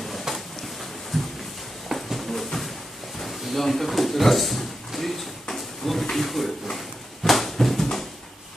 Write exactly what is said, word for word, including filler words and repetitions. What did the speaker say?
Вот. Когда он такой, раз, видите, локоть не ходит.